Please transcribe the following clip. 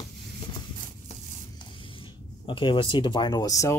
Okay, let's see the vinyl itself.